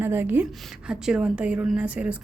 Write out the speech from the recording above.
ಸಣ್ಣದಾಗಿ ಹಚ್ಚಿರುವಂಥ ಈರುಳ್ಳಿನ.